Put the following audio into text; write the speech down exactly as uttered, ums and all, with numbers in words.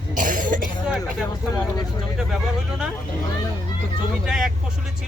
জমি তো একটা ব্যবস্থা ভালো হয়েছে, জমিটা ব্যবহার হইলো না, জমিটা এক ফসলে ছিল।